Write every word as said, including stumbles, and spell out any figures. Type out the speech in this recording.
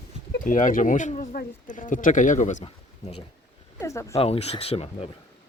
I jak, ziomuś? Tam rozwalisz te To czekaj, ja go wezmę. Może. Jest dobrze. A, on już się trzyma, dobra.